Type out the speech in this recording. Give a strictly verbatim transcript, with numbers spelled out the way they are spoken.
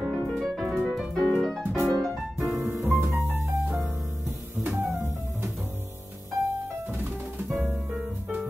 (no speech)